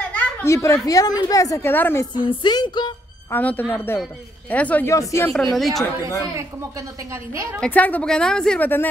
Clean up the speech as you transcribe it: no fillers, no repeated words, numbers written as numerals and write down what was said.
Y prefiero mil veces quedarme sin 5 a no tener deuda. Eso yo siempre lo he dicho. Es como que no tenga dinero. Exacto, porque nada me sirve tener.